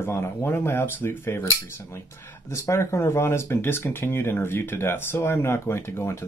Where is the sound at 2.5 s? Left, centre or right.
Left.